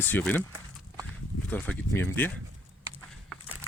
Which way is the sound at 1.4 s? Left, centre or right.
Centre.